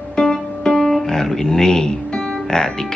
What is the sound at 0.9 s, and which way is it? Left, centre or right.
Speech, centre.